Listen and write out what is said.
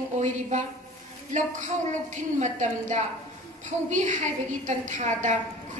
ꯑꯣꯏꯔꯤꯕ ꯂꯧꯈꯥꯎ ꯂꯧꯊꯤꯟ ꯃꯇꯝꯗ ꯐꯧꯕꯤ ꯍꯥꯏꯕꯒꯤ ꯇꯥꯟꯊꯥꯗ꯫